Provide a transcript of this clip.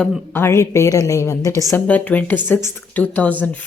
ஆழி பேரலை வந்து December 26, 2000.